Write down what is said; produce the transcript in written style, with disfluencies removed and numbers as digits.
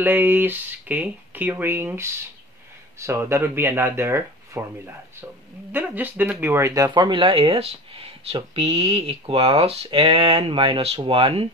Lace, okay, keyrings. So that would be another formula. So do not be worried. The formula is, so P equals n minus 1.